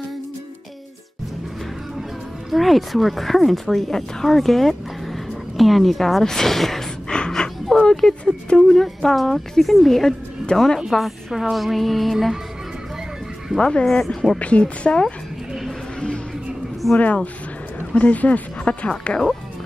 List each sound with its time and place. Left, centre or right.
2.5 s speech: centre
7.1 s a sound: centre
8.5 s a woman's voice: centre
10.5 s speech: left
10.9 s speech: centre
13.6 s speech: left
13.8 s a woman's voice: centre
14.4 s speech: left
16.9 s speech: left
18.6 s music: left
19.0 s speech: left